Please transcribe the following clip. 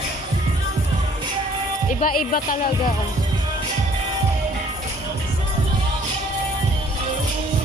Iba-iba talaga.